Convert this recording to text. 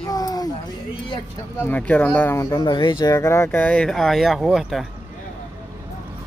No quiero andar un montón de fichas, yo creo que ahí ajusta.